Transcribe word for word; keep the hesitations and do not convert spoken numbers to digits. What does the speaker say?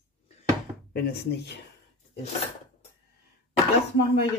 Wenn es nicht ist. Und das machen wir jetzt.